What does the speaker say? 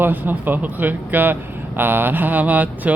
먹을까? 아라마초.